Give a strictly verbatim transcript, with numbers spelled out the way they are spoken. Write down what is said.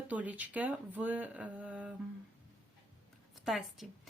Толічки в, е, в тесті.